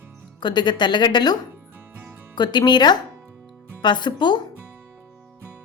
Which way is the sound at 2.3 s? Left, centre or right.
Left.